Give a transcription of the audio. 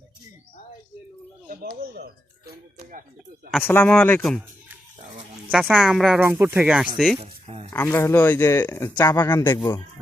আসসালামু আলাইকুম চাচা, আমরা রংপুর থেকে আসছি। আমরা হলো ওই যে চা বাগান দেখব।